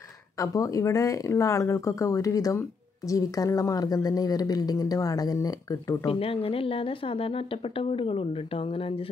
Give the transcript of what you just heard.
അപ്പോൾ ഇവിടെ ഉള്ള ആളുകൾക്കൊക്കെ ഒരുവിധം ജീവിക്കാനുള്ള മാർഗം തന്നെ ഇവരെ ബിൽഡിങ്ങിന്റെ വാടക തന്നെ കിട്ടും കേട്ടോ. പിന്നെ അങ്ങനെ അല്ലാതെ സാധാരണ ഒറ്റപ്പെട്ട വീടുകളുണ്ട് കേട്ടോ. അങ്ങനെ 5.